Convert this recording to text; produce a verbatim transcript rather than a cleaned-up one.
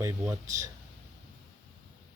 Five watts.